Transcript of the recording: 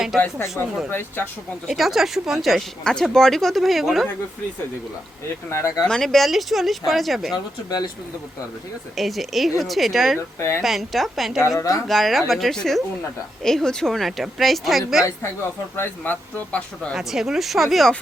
Price থাকবে offer price 450। এটাও 450। আচ্ছা, বডি কত ভাই এগুলো? থাকবে ফ্রি সাইজ এগুলা। এই একটা নায়রা কাট। মানে 42-44 পরা যাবে। সর্বোচ্চ 42 পর্যন্ত পড়তে পারবে, ঠিক আছে? এই যে এই হচ্ছে এটার প্যান্টটা কিন্তু গারারা বাটার সিল্ক। ওড়নাটা। এই হচ্ছে ওড়নাটা। প্রাইস থাকবে অফার প্রাইস মাত্র 500 টাকা। আচ্ছা, এগুলো সবই।